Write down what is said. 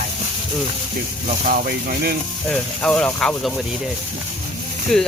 อืม จึกเหล้าขาวไปอีกหน่อยนึง เออ เอาเหล้าขาวผสมก็ดีเด้ คือ